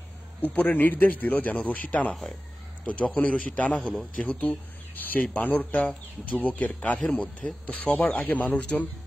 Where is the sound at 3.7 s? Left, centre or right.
Centre.